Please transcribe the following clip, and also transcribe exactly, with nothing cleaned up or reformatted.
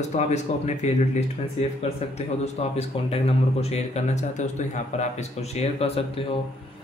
दोस्तों आप इसको अपने फेवरेट लिस्ट में सेव कर सकते हो। दोस्तों आप इस कॉन्टैक्ट नंबर को शेयर करना चाहते हो दोस्तों यहाँ पर आप इसको शेयर कर सकते हो।